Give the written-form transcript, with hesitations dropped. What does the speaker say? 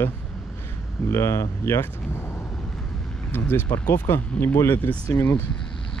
Для яхт. Здесь парковка не более 30 минут.